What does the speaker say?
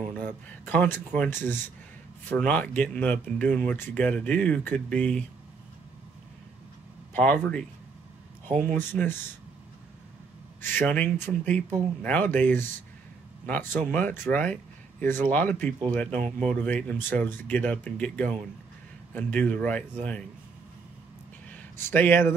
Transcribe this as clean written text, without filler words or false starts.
Up. Consequences for not getting up and doing what you got to do could be poverty, homelessness, shunning from people. Nowadays, not so much, right? There's a lot of people that don't motivate themselves to get up and get going and do the right thing. Stay out of